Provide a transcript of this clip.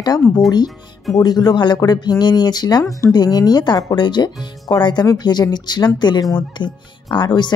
এটা বড়িগুলো ভালো করে ভেঙে নিয়েছিলাম, ভেঙে নিয়ে তারপরে এই যে কড়াইতে আমি ভেজে নিচ্ছিলাম তেলের মধ্যে। আর ওই।